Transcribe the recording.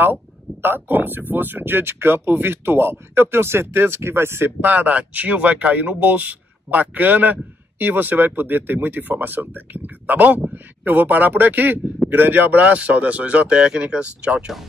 Tá? Como se fosse um dia de campo virtual. Eu tenho certeza que vai ser baratinho, vai cair no bolso, bacana, e você vai poder ter muita informação técnica, tá bom? Eu vou parar por aqui. Grande abraço, saudações zootécnicas. Tchau, tchau.